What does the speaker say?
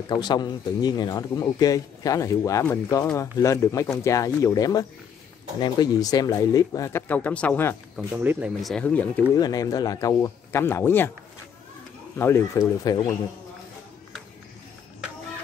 Câu sông tự nhiên này nọ nó cũng ok, khá là hiệu quả. Mình có lên được mấy con cha với dù đếm á. Anh em có gì xem lại clip cách câu cắm sâu ha. Còn trong clip này mình sẽ hướng dẫn chủ yếu anh em đó là câu cắm nổi nha. Nổi liều phèo liều phèo mọi người.